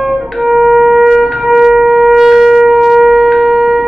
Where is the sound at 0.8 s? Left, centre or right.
Centre.